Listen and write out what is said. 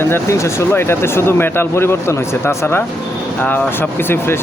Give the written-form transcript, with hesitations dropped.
Ranger 316, এটাতে শুধু metal পরিবর্তন হয়েছে, তাছাড়া সব কিছুই ফ্রেশ।